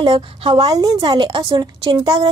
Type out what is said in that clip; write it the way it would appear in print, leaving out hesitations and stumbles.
हवालदिल झाले असून चिंताग्रस्त.